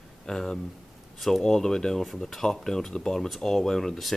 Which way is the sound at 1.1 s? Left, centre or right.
Centre.